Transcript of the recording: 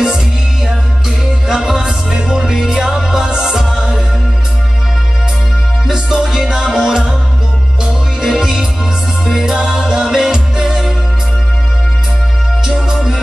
Decía que jamás me volvería a pasar. Me estoy enamorando hoy de ti desesperadamente. Yo no me